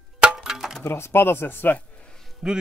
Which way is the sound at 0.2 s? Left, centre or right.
Right.